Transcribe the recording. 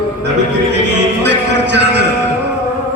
നബി തിരുമേനി എന്നെ കുറിച്ചാണ്.